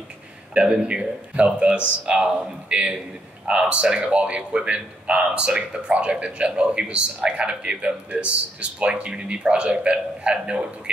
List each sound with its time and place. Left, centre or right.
0.6 s a man's voice: right